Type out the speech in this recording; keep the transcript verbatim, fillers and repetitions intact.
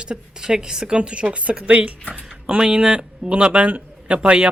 İşte tek sıkıntı çok sık değil. Ama yine buna ben yapay.